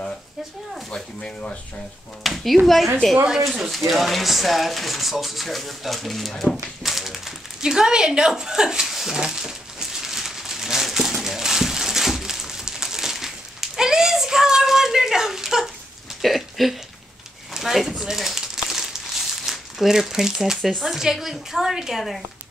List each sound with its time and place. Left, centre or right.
0.8 s speech: centre
2.2 s speech: centre
6.8 s a sound: centre
9.1 s crumpling: centre
16.2 s a sound: centre
19.4 s a woman's voice: centre